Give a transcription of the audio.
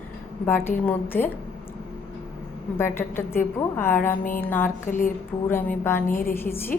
বাটির মধ্যে ব্যাটারটা দেব। আর আমি নারকেলের পুর আমি বানিয়ে রেখেছি।